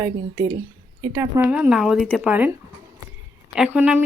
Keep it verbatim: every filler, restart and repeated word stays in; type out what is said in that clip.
Soybean তেল, এটা আপনারা নাও দিতে পারেন। এখন আমি।